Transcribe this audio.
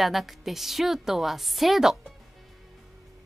ゃなくて、シュートは精度。